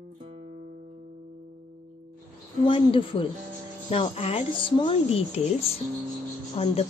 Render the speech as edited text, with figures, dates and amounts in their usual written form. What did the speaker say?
Wonderful. Now add small details on the